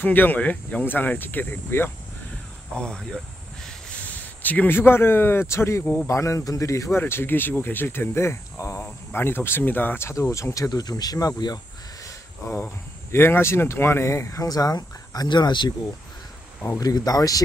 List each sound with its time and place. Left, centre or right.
0.0 s speech: left
2.8 s speech: centre
4.4 s speech: left
7.0 s speech: left
12.4 s speech: left
15.2 s speech: left
16.6 s speech: left